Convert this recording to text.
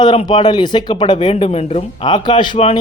மாதரம் பாடல் இசைக்கப்பட வேண்டும் என்றும் ஆகாஷ்வாணி.